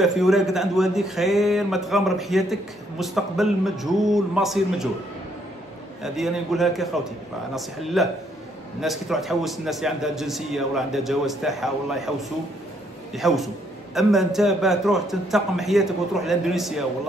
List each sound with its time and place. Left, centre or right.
0.0 s a man's voice: centre
6.0 s a man's voice: centre